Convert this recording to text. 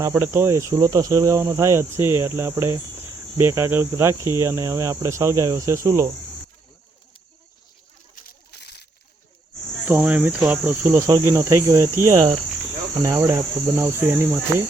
આપણે તો એ ચૂલો તો સળગાવવાનો થાય જ છે, એટલે આપણે બે કાગળ રાખી અને હવે આપણે સળગાવ્યો છે ચૂલો. તો હવે મિત્રો, આપણો ચૂલો સળગીનો થઈ ગયો છે તૈયાર અને આપણે બનાવશું એની માથે.